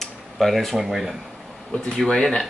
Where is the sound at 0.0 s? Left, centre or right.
Centre.